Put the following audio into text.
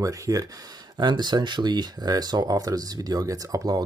Here. And essentially, so after this video gets uploaded,